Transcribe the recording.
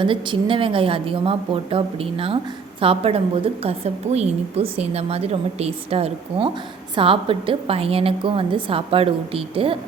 வந்து சின்ன வெங்காயம் அதிகமாக போட்டோம் அப்படின்னா சாப்பிடும்போது கசப்பும் இனிப்பும் சேர்ந்த மாதிரி ரொம்ப டேஸ்ட்டாக இருக்கும். சாப்பிட்டு பையனுக்கும் வந்து சாப்பாடு ஊட்டிட்டு.